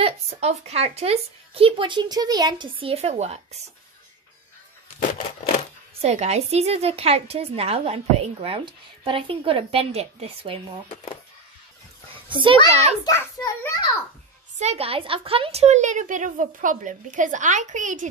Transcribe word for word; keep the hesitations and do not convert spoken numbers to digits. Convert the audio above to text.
Of characters. Keep watching till the end to see if it works. So guys, these are the characters now that I'm putting ground, but I think I've got to bend it this way more. So guys, wow, that's a lot! So guys, I've come to a little bit of a problem because I created